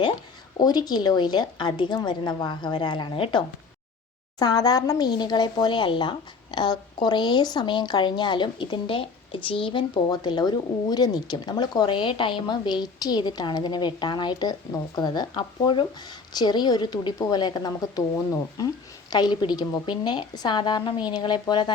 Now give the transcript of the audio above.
1 കിലോയിൽ അധികം വരുന്ന വാഹവരാലാണ് കേട്ടോ. സാധാരണ മീനുകളെ പോലെയല്ല, കുറേ സമയം കഴിഞ്ഞാലും ഇതിന്റെ ജീവൻ പോകത്തില്ല, ഒരു ഊര് നിൽക്കും. നമ്മൾ കുറേ ടൈം വെയിറ്റ് ചെയ്തിട്ടാണ് ഇതിനെ വെട്ടാനായിട്ട് നോക്കുന്നത്. അപ്പോഴും ചെറിയൊരു തുടിപ്പ് പോലെയൊക്കെ നമുക്ക് തോന്നും കയ്യിൽ പിടിക്കുമ്പോൾ. പിന്നെ സാധാരണ മീനുകളെ പോലെ.